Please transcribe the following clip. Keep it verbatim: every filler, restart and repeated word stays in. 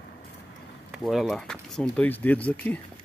Bora lá. São três dedos aqui.